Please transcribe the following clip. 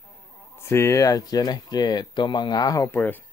Sí, hay quienes que toman ajo, pues.